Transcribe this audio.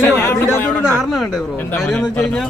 അതിന്റെ അകത്തൊരു ധാരണ വേണ്ടേ ബ്രോ? കാര്യം എന്ന് വെച്ച് കഴിഞ്ഞാൽ.